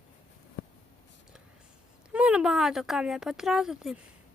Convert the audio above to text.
Можна багато камня потратити.